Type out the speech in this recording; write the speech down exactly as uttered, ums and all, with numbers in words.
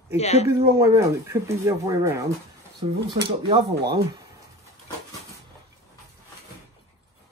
Yeah. It could be the wrong way round. It could be the other way round. So we've also got the other one.